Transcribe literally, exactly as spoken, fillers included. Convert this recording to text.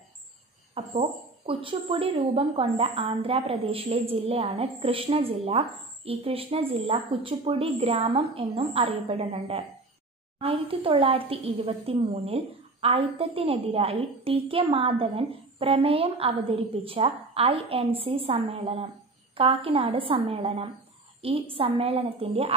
അപ്പോൾ കുച്ചിപ്പുടി രൂപം കൊണ്ട ആന്ധ്രാപ്രദേശിലെ ജില്ലയാണ് കൃഷ്ണ ജില്ല. ഈ കൃഷ്ണ ജില്ല കുച്ചിപ്പുടി ഗ്രാമം എന്നും അറിയപ്പെടുന്നുണ്ട്. ആയിരത്തി തൊള്ളായിരത്തി ഇരുപത്തി മൂന്നിൽ അയിത്തത്തിനെതിരായി ടി കെ മാധവൻ പ്രമേയം അവതരിപ്പിച്ച I N C സമ്മേളനം കാക്കിനാട് സമ്മേളനം. ഈ സമ്മേളനത്തിന്റെ